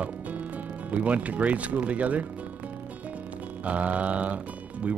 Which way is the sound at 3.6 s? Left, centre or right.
Right.